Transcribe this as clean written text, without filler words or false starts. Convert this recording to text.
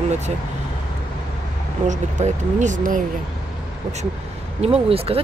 Комнате. Может быть, поэтому, не знаю я. В общем, не могу я сказать.